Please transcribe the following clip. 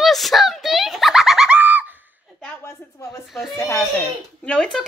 Was something. That wasn't what was supposed to happen. No, it's okay.